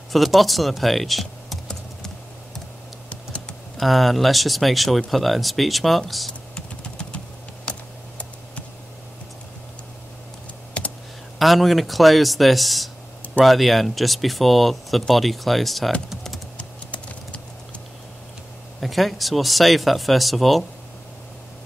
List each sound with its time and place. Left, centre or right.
0.1 s typing: centre
3.7 s speech: centre
6.5 s a sound: centre
10.8 s computer keyboard: left
11.3 s speech: centre
16.5 s computer keyboard: left
18.8 s speech: centre